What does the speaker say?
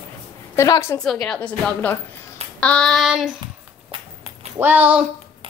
The dogs can still get out. There's a dog door. Well,